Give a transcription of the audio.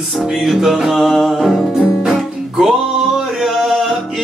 Испытана горя.